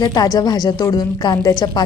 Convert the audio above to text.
ताज्या भाज्या तोडून कांद्याच्या.